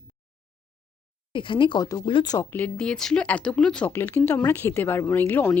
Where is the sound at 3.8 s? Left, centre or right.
Left.